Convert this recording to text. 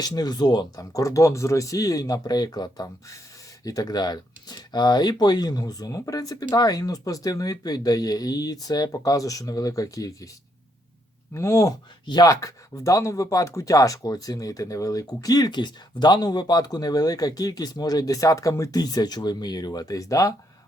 Зон, там, кордон з Росією, наприклад, там, і так далі. І по Інгузу. Ну, в принципі, да, Інгус позитивну відповідь дає, і це показує, що невелика кількість. Ну, як? В даному випадку тяжко оцінити невелику кількість. В даному випадку невелика кількість може й десятками тисяч вимірюватись, да?